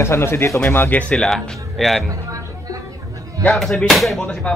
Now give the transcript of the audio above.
San Jose dito, may mga guests sila. Ayan. Ya, kasi video ka, ibota si Papa.